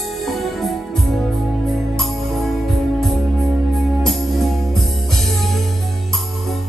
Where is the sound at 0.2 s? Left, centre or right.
Centre.